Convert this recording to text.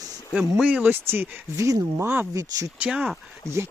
милості. Він мав відчуття,